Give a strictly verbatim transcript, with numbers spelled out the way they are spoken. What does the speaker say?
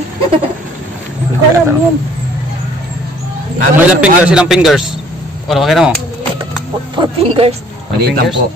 Hindi ko alam yan. Ano, ilang fingers, ilang fingers? Wala, makita mo? Four, four fingers. Maliit lang po.